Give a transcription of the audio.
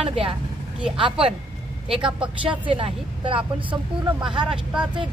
द्या की आपण एका पक्षाचे नाही तर आपण संपूर्ण महाराष्ट्राचे.